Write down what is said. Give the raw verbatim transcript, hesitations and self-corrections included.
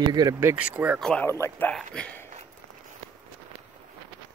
You get a big square cloud like that.